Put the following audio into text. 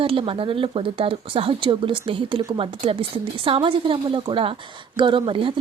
మన్ననలు పొందుతారు. సహోద్యోగులు, స్నేహితులకు మద్దతు లభిస్తుంది. సామాజిక రంగంలో కూడా గౌరవ మర్యాదలు.